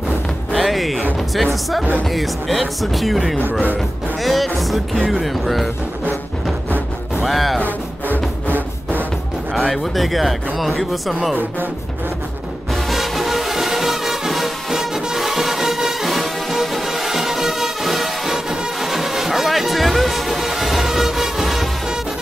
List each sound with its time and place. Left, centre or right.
0.5 s music: centre
1.3 s speech: centre
7.2 s speech: centre
8.1 s music: right
9.5 s speech: centre
12.9 s music: centre